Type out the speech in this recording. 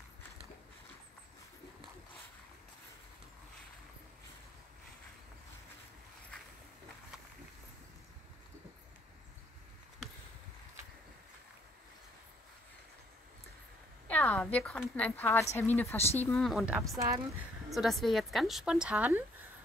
Ja, wir konnten ein paar Termine verschieben und absagen, sodass wir jetzt ganz spontan